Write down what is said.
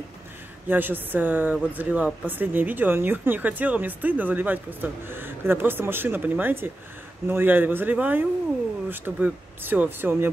Я сейчас вот залила последнее видео, не хотела, мне стыдно заливать просто, когда просто машина, понимаете? Но я его заливаю, чтобы все, у меня.